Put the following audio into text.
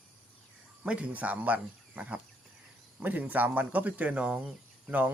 ไม่ถึง 3 วันนะครับ ไม่ถึง 3 วันก็ไปเจอน้องน้อง